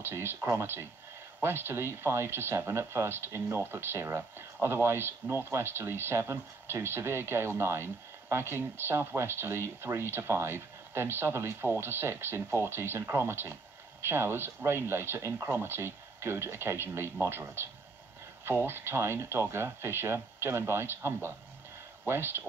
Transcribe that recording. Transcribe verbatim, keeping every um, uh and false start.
Forties, Cromarty. Westerly five to seven at first in North Utsire. Otherwise, northwesterly seven to severe gale nine, backing southwesterly three to five, then southerly four to six in Forties and Cromarty. Showers, rain later in Cromarty, good, occasionally moderate. Forth, Tyne, Dogger, Fisher, German Bight, Humber. West.